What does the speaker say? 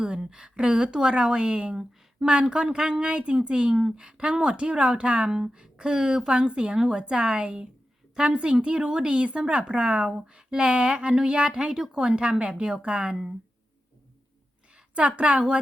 น หรือตัวเราเอง มันค่อนข้างง่ายจริงๆ ทั้งหมดที่เราทำคือฟังเสียงหัวใจ ทำสิ่งที่รู้ดีสำหรับเรา และอนุญาตให้ทุกคนทำแบบเดียวกัน จักระหัว